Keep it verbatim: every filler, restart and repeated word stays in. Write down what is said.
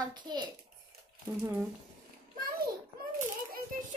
Kids. Mm-hmm. Mommy, mommy, I, I just.